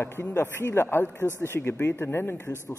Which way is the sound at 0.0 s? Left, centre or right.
Left.